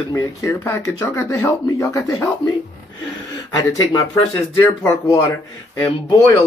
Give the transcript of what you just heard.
Me a care package. Y'all got to help me. Y'all got to help me. I had to take my precious Deerpark water and boil